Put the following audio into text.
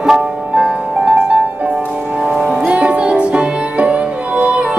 There's a tear in your